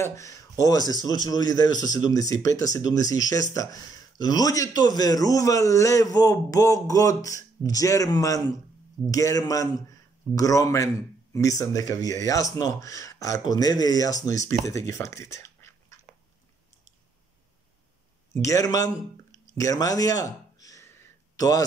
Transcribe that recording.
Ова се случило 1975-та, 76-та. Луѓето верувале во богот Џерман, Герман, Громен. Мислам дека ви е јасно. А ако не ви е јасно, испитајте ги фактите. Герман, Германија, тоа